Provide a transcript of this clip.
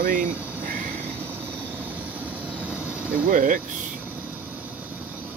I mean, it works.